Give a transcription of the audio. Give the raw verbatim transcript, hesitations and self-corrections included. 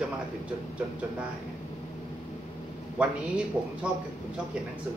จะมาถึงจนจนจนได้ วันนี้ผมชอบผมชอบเขียนหนังสือ